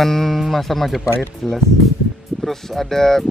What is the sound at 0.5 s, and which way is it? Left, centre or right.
Speech, centre.